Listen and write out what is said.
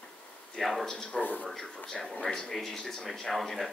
The Albertsons-Kroger merger, for example, right? Some AGs did something challenging that.